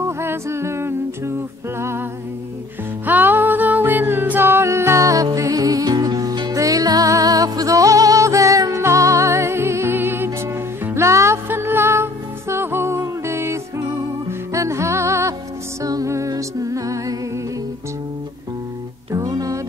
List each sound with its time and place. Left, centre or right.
0.0 s music: right
1.8 s humming: right
3.1 s music: right
19.1 s music: right